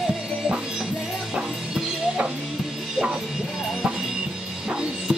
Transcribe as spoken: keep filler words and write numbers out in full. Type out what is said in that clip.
Down the city, because of down.